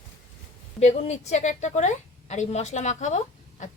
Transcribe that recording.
বেগুন নিচ্ছি এক একটা করে, আর এই মশলা মাখাবো। আর